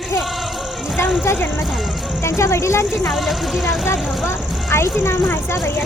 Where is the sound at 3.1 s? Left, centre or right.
Centre.